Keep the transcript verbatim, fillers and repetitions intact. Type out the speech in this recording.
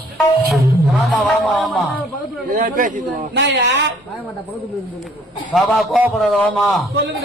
வாமா வாமா வாமா. என்னய்யா? பாபா, கோவப்படாத, வாமா. சொல்லுங்க.